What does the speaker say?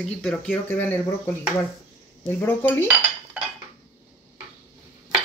Pero quiero que vean el brócoli igual. El brócoli.